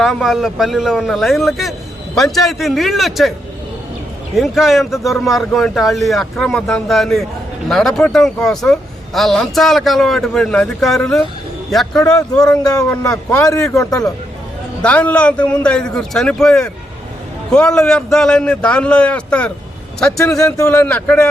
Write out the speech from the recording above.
గ్రామాల్లో పల్లెలో ఉన్న లైన్లకి పంచాయతీ నీళ్లు వచ్చాయి. ఇంకా ఎంత దుర్మార్గం అంటే వాళ్ళు ఈ అక్రమ దందాన్ని నడపటం కోసం ఆ లంచాలకు అలవాటు పడిన అధికారులు ఎక్కడో దూరంగా ఉన్న క్వారీ గుంటలు, దానిలో అంతకుముందు 5గురు చనిపోయారు. కోళ్ల వ్యర్థాలన్నీ దానిలో వేస్తారు, చచ్చిన జంతువులన్నీ అక్కడే.